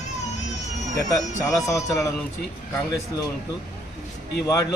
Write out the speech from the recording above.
గత చాలా సంవత్సరాల నుంచి కాంగ్రెస్లో ఉంటూ ఈ వార్డులో.